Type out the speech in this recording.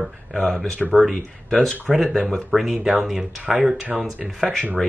Mr. Birdie does credit them with bringing down the entire town's infection rate.